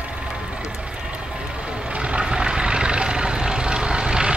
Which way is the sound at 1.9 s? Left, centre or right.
Right.